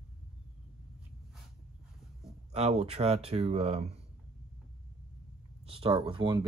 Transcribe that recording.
I will try to start with one